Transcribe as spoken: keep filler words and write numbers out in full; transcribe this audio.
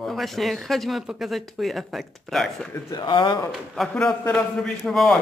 No właśnie, chodźmy pokazać twój efekt pracy. Tak, a akurat teraz zrobiliśmy bałagan.